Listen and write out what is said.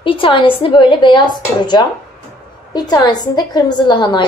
Bir tanesini böyle beyaz kuracağım. Bir tanesini de kırmızı lahanayla.